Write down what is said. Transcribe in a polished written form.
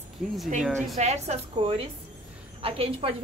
Tem 15 reais. Diversas cores. Aqui a gente pode